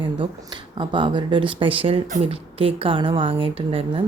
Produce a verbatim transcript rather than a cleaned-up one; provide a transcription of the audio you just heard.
എന്തോ. അപ്പോൾ അവരുടെ ഒരു സ്പെഷ്യൽ മിൽക്ക് കേക്കാണ് വാങ്ങിയിട്ടുണ്ടായിരുന്നത്.